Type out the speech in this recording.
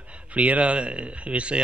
Flera, vill säga.